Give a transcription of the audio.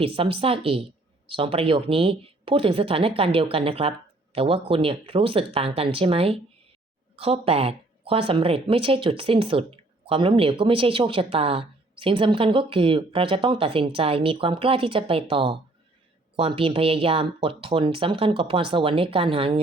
ผิดซ้ำซากอีกสองประโยคนี้พูดถึงสถานการณ์เดียวกันนะครับ แต่ว่าคุณเนี่ยรู้สึกต่างกันใช่ไหม ข้อ 8 ความสำเร็จไม่ใช่จุดสิ้นสุด ความล้มเหลวก็ไม่ใช่โชคชะตา สิ่งสำคัญก็คือเราจะต้องตัดสินใจมีความกล้าที่จะไปต่อ ความเพียรพยายามอดทนสำคัญกว่าพรสวรรค์ในการหาเงิน